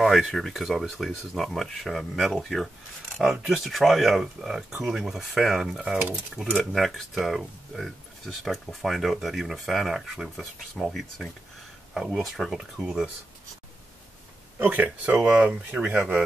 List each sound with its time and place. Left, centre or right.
0.0 s speech: centre
6.7 s speech: centre
14.6 s speech: right
15.0 s speech: centre